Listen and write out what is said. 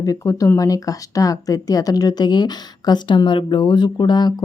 ತುಂಬಾ ಕಷ್ಟ ಆಗ್ತೈತಿ. ಅದ್ರ ಜೊತೆಗೆ ಕಸ್ಟಮರ್ ಬ್ಲೌಸು ಕೂಡ.